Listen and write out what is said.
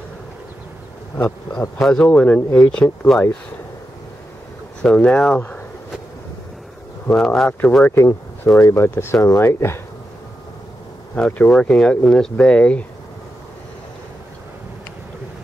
A puzzle in an ancient life. So now, well, after working, sorry about the sunlight, after working out in this bay,